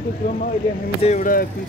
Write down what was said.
क्रममा अहिले हामी चाहिँ एउटा।